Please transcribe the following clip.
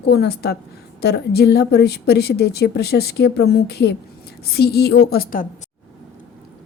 कोण असतात? तर जिल्हा परिषदेचे प्रशासकीय प्रमुख हे CEO असतात.